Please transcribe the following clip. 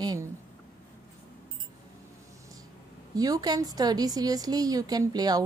In. You can study seriously, you can play.